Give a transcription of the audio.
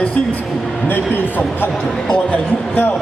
Racing School ในปี 2007 ตอนอายุ 9